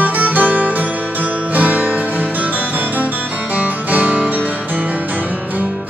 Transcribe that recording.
(no speech)